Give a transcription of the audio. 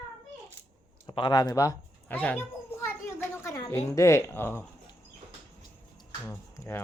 Napakarami ba? Asan? Ayaw niyo pong buhatin yung ganun karami. Hindi. Oh. Kaya.